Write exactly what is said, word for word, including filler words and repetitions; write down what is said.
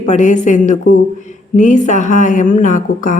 పడేసేందుకు నీ సహాయం నాకు.